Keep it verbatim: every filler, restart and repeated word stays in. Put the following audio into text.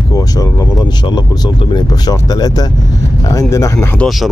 هو شهر رمضان ان شاء الله كل سنة وأنتم طيبين هيبقى في شهر ثلاثة. عندنا إحنا حداشر.